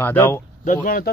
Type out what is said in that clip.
دا دواړه.